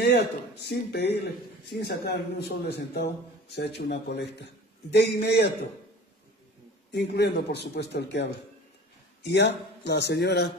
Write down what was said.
Inmediato, sin pedirle, sin sacar ni un solo centavo, se ha hecho una colecta. De inmediato, incluyendo por supuesto el que habla. Y ya la señora.